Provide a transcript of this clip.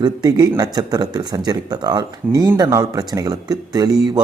கிருத்திகை நட்சத்திரத்தில் சஞ்சரிப்பதால் நீண்ட நாள் பிரச்சனைகளுக்கு தெளிவாக.